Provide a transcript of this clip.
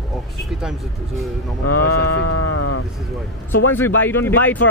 Or three times the normal price, I think. This is why. So once we buy, you don't buy it for.